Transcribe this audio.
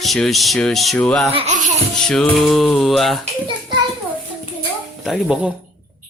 슈슈 슈아 슈아. 근데 딸기 어떡해요? 딸기 먹어.